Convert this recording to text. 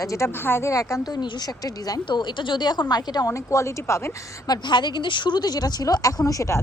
যেটা ভাইদের একান্তই নিজস্ব একটা ডিজাইন। তো এটা যদি এখন মার্কেটে অনেক কোয়ালিটি পাবেন, বাট ভাইদের কিন্তু শুরুতে যেটা ছিল এখনও সেটা।